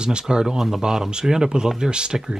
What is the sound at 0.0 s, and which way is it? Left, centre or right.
Speech, centre.